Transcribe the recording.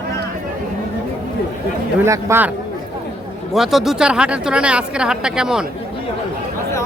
2 লাখ পার। গত দু চার হাটের তুলনায় আজকের হাটটা কেমন?